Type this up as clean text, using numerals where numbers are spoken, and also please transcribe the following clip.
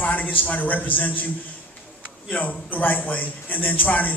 Trying to get somebody to represent you, you know, the right way, and then trying to